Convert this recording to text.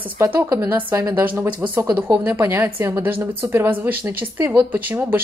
С потоками у нас с вами должно быть высокодуховное понятие, мы должны быть супервозвышены, чисты. Вот почему.